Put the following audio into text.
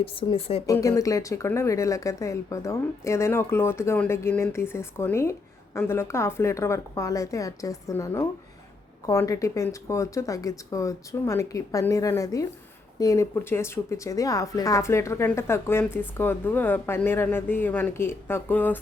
Tips miss అయిపోయి ఇంకెందుకు late చేయకుండా వీడియోలోకి అయితే వెళ్ళిపోదాం. ఏదైనా ఒక లోతుగా ఉండే గిన్నెని తీసేసుకొని అందులోకి హాఫ్ లీటర్ వరకు పాలు అయితే యాడ్ చేస్తున్నాను. క్వాంటిటీ పెంచుకోవచ్చు, తగ్గించుకోవచ్చు. మనకి పన్నీర్ అనేది నేను ఇప్పుడు చేసి చూపించేది హాఫ్ లీటర్ కంటే తక్కువ ఏం తీసుకోవద్దు. పన్నీర్ అనేది మనకి తక్కువ.